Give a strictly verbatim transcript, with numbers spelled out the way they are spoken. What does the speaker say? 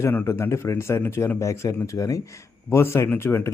ఉంటుందండి. Front side నుంచి కానీ, బ్యాక్ సైడ్ నుంచి కానీ, బోత్ సైడ్ నుంచి వెంటిలేషన్.